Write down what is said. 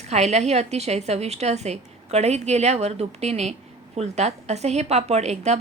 खायलाही अतिशय चविष्ट असे कढईत गेल्यावर दुपटीने फुलतात असे हे पापड एकदा.